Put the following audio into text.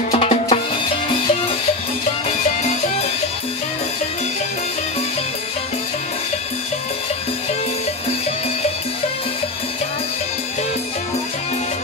(no speech)